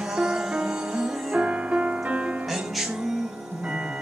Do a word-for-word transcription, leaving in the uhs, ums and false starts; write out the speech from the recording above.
Kind and true.